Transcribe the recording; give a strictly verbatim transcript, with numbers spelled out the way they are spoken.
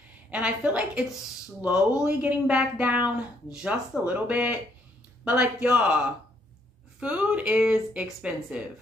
And I feel like it's slowly getting back down just a little bit. But like y'all, food is expensive.